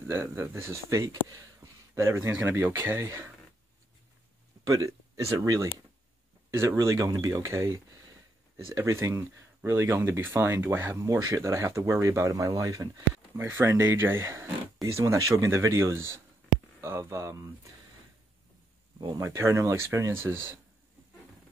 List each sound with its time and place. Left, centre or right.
0.0 s speech: right
1.6 s a sound: right
2.4 s speech: right
4.6 s speech: right
6.8 s speech: right
13.4 s speech: right
19.1 s speech: right